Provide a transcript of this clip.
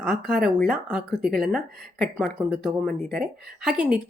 ಆಕಾರವುಳ್ಳ ಆಕೃತಿಗಳನ್ನು cut ಮಾಡಿಕೊಂಡು ತೊಗೊಂಬಂದಿದ್ದಾರೆ. ಹಾಗೆ.